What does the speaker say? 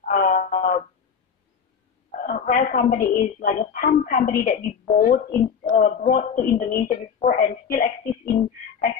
Rail company is like a pump company that we brought to Indonesia before and still exists in.